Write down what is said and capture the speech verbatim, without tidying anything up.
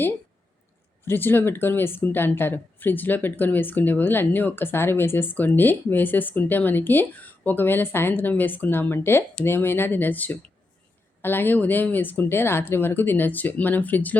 ఫ్రిడ్జ్లో పెట్టుకొని వేసుకుంటా అంటారు. ఫ్రిడ్జ్లో పెట్టుకొని వేసుకునే బదులు అన్నీ ఒక్కసారి వేసేసుకోండి. వేసేసుకుంటే మనకి ఒకవేళ సాయంత్రం వేసుకున్నామంటే ఉదయమైనా తినచ్చు, అలాగే ఉదయం వేసుకుంటే రాత్రి వరకు తినచ్చు. మనం ఫ్రిడ్జ్లో.